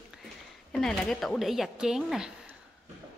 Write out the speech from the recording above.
Cái này là cái tủ để giặt chén nè.